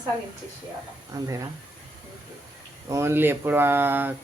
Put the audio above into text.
కొనసాగించేసేయాలి. అంతేనా? ఓన్లీ ఎప్పుడు.